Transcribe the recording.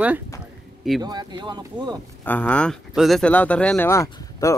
Y yo no pudo. Ajá. Entonces de este lado está René, va.